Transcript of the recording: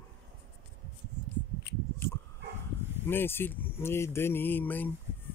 Nu-i de nimeni.